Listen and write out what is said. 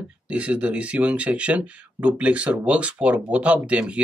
This is the receiving section. Duplexer works for both of them.